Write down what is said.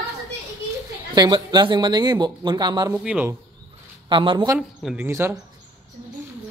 Sing penting mbok nggon kamarmu kuwi lho. Kamarmu kan ngendi ngisor?